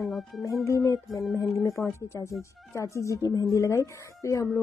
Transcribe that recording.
की मेहंदी में। तो मैंने मेहंदी में पहुँच के चाची जी की मेहंदी लगाई। तो ये हम लोग।